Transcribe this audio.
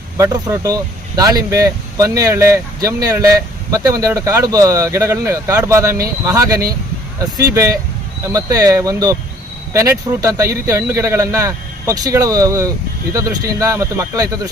Butter fruit, ದಾಳಿಂಬೆ, ಪನ್ನೇರಳೆ, ಜಮ್ನೇರಳೆ, ಮತ್ತೆ ಒಂದೆರಡು ಕಾಡು ಗಿಡಗಳನ್ನು, ಕಾಡು ಬಾದಾಮಿ, ಮಹಾಗನಿ, ಸೀಬೆ, ಮತ್ತೆ ಒಂದು ಪೆನೆಟ್ ಫ್ರೂಟ್ ಅಂತ ಈ ರೀತಿ ಹಣ್ಣು ಗಿಡಗಳನ್ನು ಪಕ್ಷಿಗಳ ಹಿತದೃಷ್ಟಿಯಿಂದ ಮತ್ತು ಮಕ್ಕಳ ಹಿತದೃಷ್ಟಿ.